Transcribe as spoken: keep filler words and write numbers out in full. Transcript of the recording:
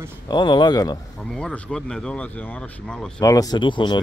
Ono lagano. Pa moraš, godine dolaze, moraš i malo se... Malo se duhovno.